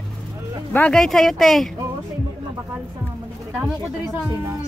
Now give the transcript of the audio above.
Bagay sa'yo, te. Oo, sa imo ko mabakal sa Manila. Tamo ko diri sa.